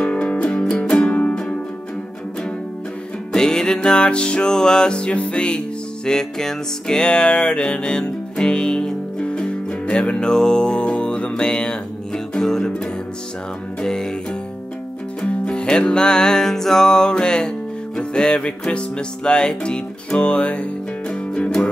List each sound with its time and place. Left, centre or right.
0.0 s music: left
3.3 s music: centre
15.2 s music: centre